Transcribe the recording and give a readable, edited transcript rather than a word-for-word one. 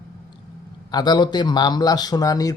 আদালতে মামলা শুনানির।